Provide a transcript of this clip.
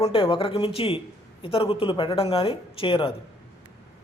ఉంటే ఒకరికి మించి ఇతర గుర్తులు పెట్టడం కానీ చేయరాదు.